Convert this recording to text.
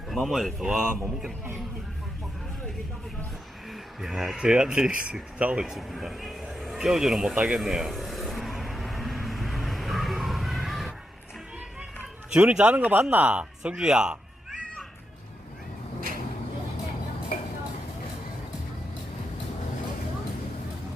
그만 먹어야 돼. 와, 못 먹겠다. 야, 저희 아들이 자고 있습니다. 깨우지는 못하겠네요. 지훈이 자는 거 봤나? 성주야.